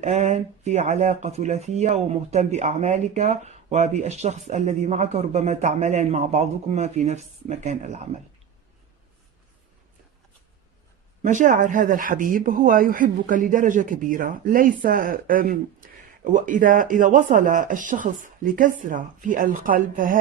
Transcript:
الآن في علاقة ثلاثية ومهتم بأعمالك وبالشخص الذي معك، ربما تعملان مع بعضكما في نفس مكان العمل. مشاعر هذا الحبيب، هو يحبك لدرجة كبيرة، ليس وإذا وصل الشخص لكسرة في القلب.